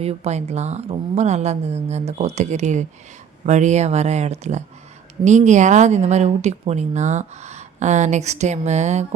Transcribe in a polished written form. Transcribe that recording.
View பாயிண்ட்லாம் ரொம்ப நல்லா இருந்ததுங்க. அந்த கோத்தகிரி வழியாக வர இடத்துல. நீங்கள் யாராவது இந்த மாதிரி ஊட்டிக்கு போனீங்கன்னா நெக்ஸ்ட் டைமு.